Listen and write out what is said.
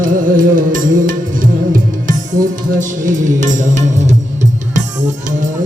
অযোধ্যা, কোথা সে রাম, কোথায়?